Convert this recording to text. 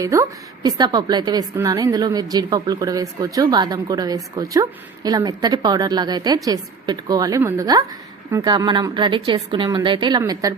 5 పిస్తా పప్పులు అయితే వేసుకున్నాను. ఇందులో మీరు జీడిపప్పులు కూడా వేసుకోవచ్చు, బాదం కూడా వేసుకోవచ్చు. ఇలా మెత్తటి పౌడర్ లాగా అయితే చేసి పెట్టుకోవాలి ముందుగా. ఇంకా మనం రెడీ చేసుకునే ముందు అయితే ఇలా మెత్తటి